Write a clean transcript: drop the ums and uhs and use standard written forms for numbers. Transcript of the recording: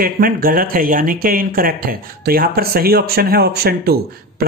Statement गलत है यानी कि इनकरेक्ट है। तो यहाँ पर सही ऑप्शन है ऑप्शन 2।